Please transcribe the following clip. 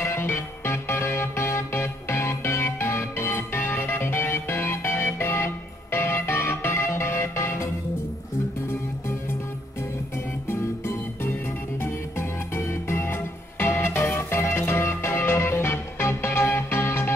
(no speech)